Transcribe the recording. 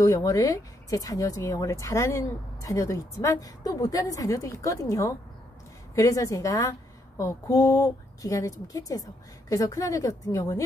영어를 제 자녀 중에 영어를 잘하는 자녀도 있지만 또 못하는 자녀도 있거든요. 그래서 제가 그 기간을 좀 캐치해서 그래서 큰아들 같은 경우는.